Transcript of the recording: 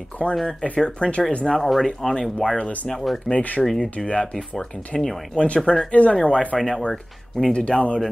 Corner. If your printer is not already on a wireless network, make sure you do that before continuing. Once your printer is on your Wi-Fi network, we need to download an